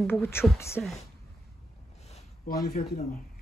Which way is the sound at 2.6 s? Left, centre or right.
Left.